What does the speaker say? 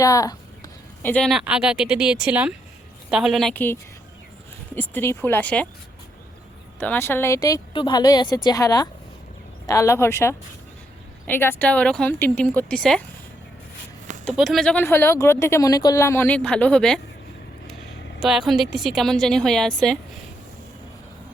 এই জায়গায় আগা কেটে দিয়েছিলাম, তাহলে নাকি স্ত্রী ফুল আসে। তো মাশাআল্লাহ এটা একটু ভালোই আছে চেহারা, আল্লাহ ভরসা। এই গাছটা ওরকম টিমটিম করতেছে। তো প্রথমে যখন হলো গ্রোথ দেখে মনে করলাম অনেক ভালো হবে, তো এখন দেখতেছি কেমন জানি হয়ে আছে।